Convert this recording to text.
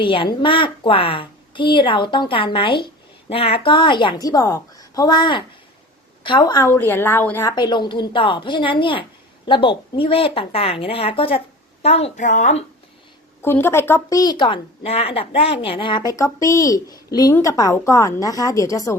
เหรียญมากกว่าที่เราต้องการไหมนะคะก็อย่างที่บอก เพราะว่า เขาเอาเหรียญเรานะคะไปลงทุนต่อ เพราะฉะนั้นเนี่ยระบบนิเวศต่างๆเนี่ยนะคะก็จะต้องพร้อม คุณก็ไปก๊อปปี้ก่อนนะคะอันดับแรกเนี่ยนะคะไปก๊อปปี้ลิงก์กระเป๋าก่อนนะคะ เดี๋ยวจะส่ง